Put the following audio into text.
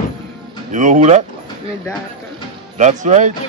You know who that? My daughter. That's right.